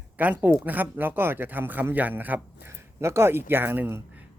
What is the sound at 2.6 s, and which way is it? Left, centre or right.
Speech, right.